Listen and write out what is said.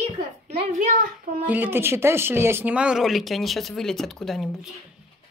Наверх. Или ты читаешь, или я снимаю ролики, они сейчас вылетят куда-нибудь.